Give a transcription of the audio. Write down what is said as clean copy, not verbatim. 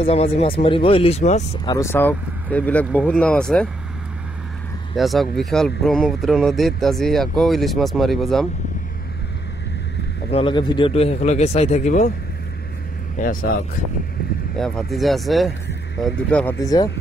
যাম আজি মাছ মাৰিব, ইলিছ মাছ। আৰু চাওক, এইবিলাক বহুত নাও আছে। এয়া চাওক, বিশাল ব্ৰহ্মপুত্ৰ নদীত আজি আকৌ ইলিছ মাছ মাৰিব যাম। আপোনালোকে ভিডিঅ'টো শেষলৈকে চাই থাকিব। এয়া চাওক, এয়া ভাতিজা আছে, দুটা ভাতিজা।